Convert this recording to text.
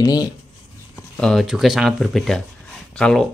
Ini juga sangat berbeda. Kalau